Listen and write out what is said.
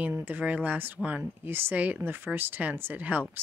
The very last one. You say it in the first tense, it helps.